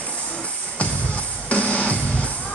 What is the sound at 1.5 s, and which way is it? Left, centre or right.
Music, left.